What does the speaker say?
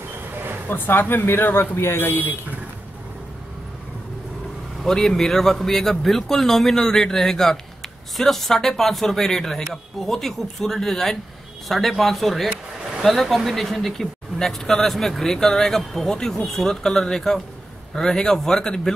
और साथ में मिरर वर्क भी आएगा, ये देखिए, और ये मिरर वर्क भी आएगा। बिल्कुल नॉमिनल रेट रहेगा, सिर्फ 550 रुपए रेट रहेगा। बहुत ही खूबसूरत design, 550 rate. Colour combination देखिए, नेक्स्ट कलर इसमें ग्रे कलर रहेगा, बहुत ही खूबसूरत कलर देखा रहेगा, वर्क।